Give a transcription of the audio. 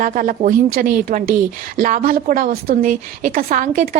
కళాకారులకు ఊహించనిటువంటి లాభాలు కూడా వస్తుంది. ఇక సాంకేతిక